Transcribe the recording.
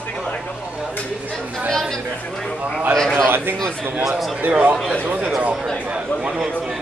I don't know. I think it was the one. They were all. Those are all pretty bad. One was.